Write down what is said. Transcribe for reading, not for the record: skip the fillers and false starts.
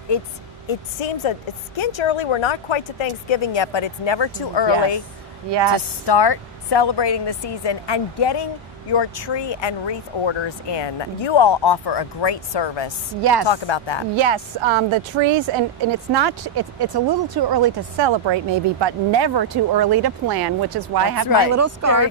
It seems a skinch early. We're not quite to Thanksgiving yet, but it's never too early to start celebrating the season and getting your tree and wreath orders in. You all offer a great service. Yes. Talk about that. Yes, the trees, and it's not, it's a little too early to celebrate maybe, but never too early to plan, which is why I have my little scarf.